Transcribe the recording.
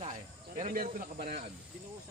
Eh. Pero meron ko nakabanaag.